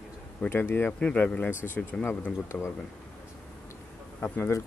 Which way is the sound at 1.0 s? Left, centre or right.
Centre.